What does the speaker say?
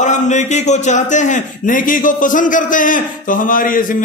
और हम नेकी को चाहते हैं, नेकी को पसंद करते हैं, तो हमारी ये।